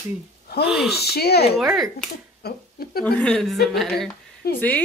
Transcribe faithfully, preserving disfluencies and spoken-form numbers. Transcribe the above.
Holy shit. It worked. Oh. It doesn't matter. See?